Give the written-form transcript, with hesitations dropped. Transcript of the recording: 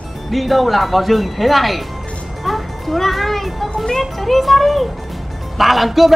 Đi đâu lạc vào rừng thế này? À, chú là ai? Tôi không biết, chú đi ra đi. Ta là ăn cướp.